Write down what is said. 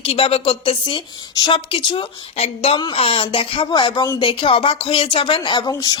কিভাবে করতেছি সব কিছু একদম দেখাবো এবং দেখে অবাক হয়ে যাবেন এবং।